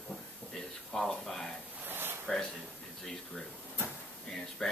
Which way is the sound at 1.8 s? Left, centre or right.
Right.